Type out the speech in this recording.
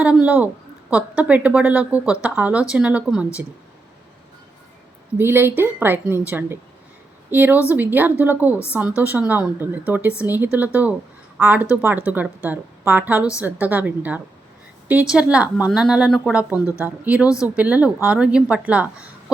వారంలో కొత్త పెట్టుబడులకు, కొత్త ఆలోచనలకు మంచిది. వీలైతే ప్రయత్నించండి. ఈరోజు విద్యార్థులకు సంతోషంగా ఉంటుంది. తోటి స్నేహితులతో ఆడుతూ పాడుతూ గడుపుతారు. పాఠాలు శ్రద్ధగా వింటారు. టీచర్ల మన్ననలను కూడా పొందుతారు. ఈరోజు పిల్లలు ఆరోగ్యం పట్ల.